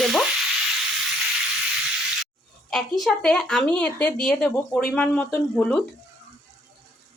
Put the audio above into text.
দেব। একই সাথে আমি এতে দিয়ে দেব পরিমাণ মতন হলুদ।